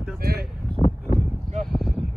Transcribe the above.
Set. Go.